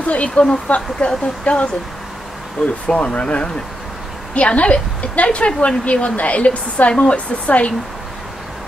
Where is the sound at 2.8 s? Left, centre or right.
Left.